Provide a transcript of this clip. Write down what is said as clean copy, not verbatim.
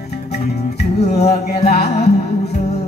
Chiều xưa nghe lá thu rơi.